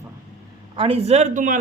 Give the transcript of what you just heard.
आणि जर तुम्हाला